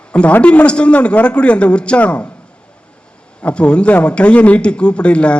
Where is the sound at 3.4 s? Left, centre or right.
Left.